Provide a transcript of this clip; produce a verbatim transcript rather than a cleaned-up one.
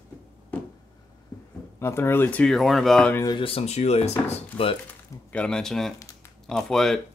Nothing really to your horn about. I mean, they're just some shoelaces, but gotta mention it. Off-White.